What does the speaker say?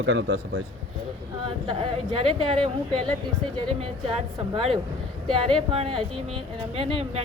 પ્રકારનો ત્રાસ અપાય છે? જ્યારે ત્યારે હું પહેલા જ દિવસે જ્યારે મેં ચાર્જ સંભાળ્યો ત્યારે પણ હજી મેં.